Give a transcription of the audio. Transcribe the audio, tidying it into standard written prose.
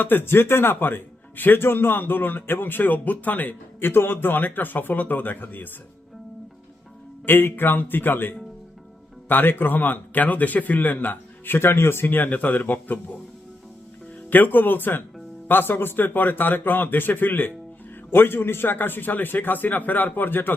যেতে না পারে সেজন্য আন্দোলন এবং সেই অভ্যুত্থানে ইতোমধ্যে অনেকটা সফলতাও দেখা দিয়েছে। এই ক্রান্তিকালে তারেক রহমান কেন দেশে ফিরলেন না সেটা নিয়েও সিনিয়র নেতাদের বক্তব্য। কেউ কেউ বলছেন 5 আগস্টের পরে তারেক রহমান দেশে ফিরলে ওই যে 1981 সালে শেখ হাসিনা ফেরার পর যেটা